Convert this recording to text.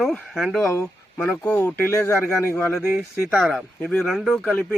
And మనకు tillage organic వాళ్ళది సీతారా, ఇవి రెండు కలిపి.